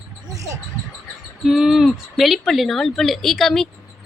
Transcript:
வெளிப்பல்லு 4 பல்லு. ஈ காமி.